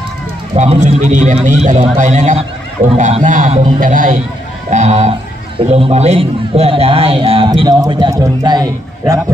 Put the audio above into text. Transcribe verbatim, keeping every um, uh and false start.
ความรู้สึกดีๆแบบนี้ตลอดไปนะครับโอกาสหน้าคงจะได้ ลงมาเล่นเพื่อจะให้พี่น้องประชาชนได้รับ